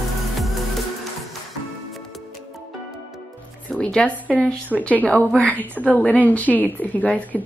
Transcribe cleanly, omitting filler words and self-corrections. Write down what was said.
So we just finished switching over to the linen sheets. If you guys could